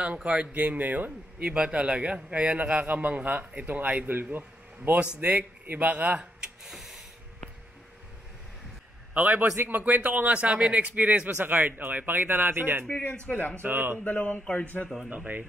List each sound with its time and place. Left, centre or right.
0.0 s a man's voice: right
1.4 s a man's voice: right
5.0 s a man's voice: right
6.7 s printer: centre
9.1 s speech: right
13.3 s speech: left
13.6 s a man's voice: right
14.2 s speech: centre
15.0 s speech: right